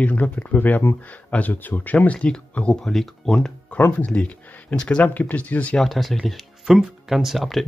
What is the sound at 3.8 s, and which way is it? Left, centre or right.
Speech, left.